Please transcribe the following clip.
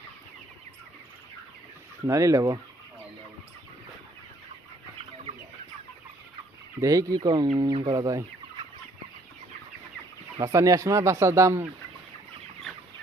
সোনালি নেবো, দেখি কি করা যায়। বাচ্চা নিয়ে সময় বাচ্চার দাম।